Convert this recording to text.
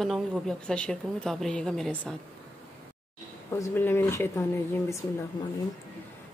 बनाऊँगी वो भी आपके साथ शेयर करूँगी, तो आप रहिएगा मेरे साथ। औज़ुबिल्लाहि मिनश्शैतानिर्रजीम, बिस्मिल्लाहिर्रहमानिर्रहीम।